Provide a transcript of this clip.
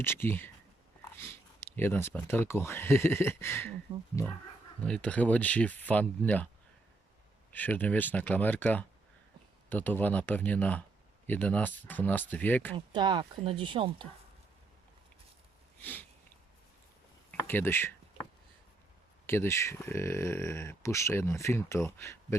Jeden z pętelką. No i to chyba dzisiaj fan dnia. Średniowieczna klamerka, datowana pewnie na XI-XII wiek. No tak, na 10. Kiedyś puszczę jeden film, to